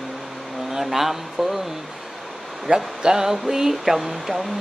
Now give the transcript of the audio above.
Nam phương rất quý trồng trong.